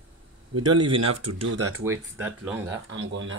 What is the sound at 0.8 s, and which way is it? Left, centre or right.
Speech, centre.